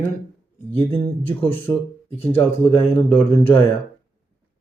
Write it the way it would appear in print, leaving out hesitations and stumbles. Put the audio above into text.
Günün 7. koşusu ikinci altılı ganyanın 4. ayağı.